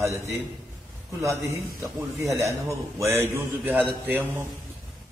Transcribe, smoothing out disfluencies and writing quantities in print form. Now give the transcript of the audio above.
الشهادتين، كل هذه تقول فيها لأنه وضوء. ويجوز بهذا التيمم.